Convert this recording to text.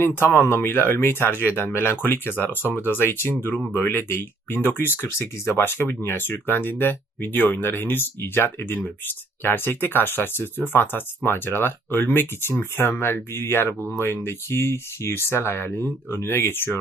Tam anlamıyla ölmeyi tercih eden melankolik yazar Osamu Dazai için durum böyle değil. 1948'de başka bir dünyaya sürüklendiğinde video oyunları henüz icat edilmemişti. Gerçekte karşılaştığı tüm fantastik maceralar ölmek için mükemmel bir yer bulma yönündeki şiirsel hayalinin önüne geçiyor.